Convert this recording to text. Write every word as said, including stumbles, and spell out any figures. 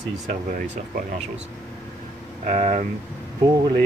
Ils servent, ils servent pas à grand chose. Euh, pour les